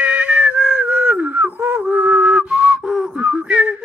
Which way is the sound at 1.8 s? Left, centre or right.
Right.